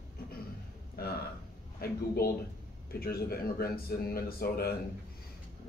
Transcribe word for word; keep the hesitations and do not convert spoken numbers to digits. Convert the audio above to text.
Uh, I Googled pictures of immigrants in Minnesota and.